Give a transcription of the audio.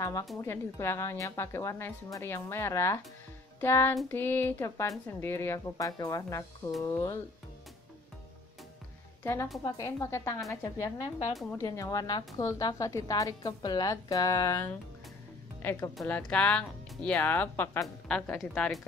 Sama, kemudian di belakangnya pakai warna shimmery yang merah, dan di depan sendiri aku pakai warna gold. Dan aku pakein pakai tangan aja biar nempel. Kemudian yang warna gold agak ditarik ke belakang, ya, agak ditarik ke